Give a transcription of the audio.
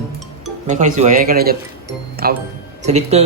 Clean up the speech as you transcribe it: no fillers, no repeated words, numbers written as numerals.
ไม่ค่อยสวยก็เลยจะ เอาสติกเกอร์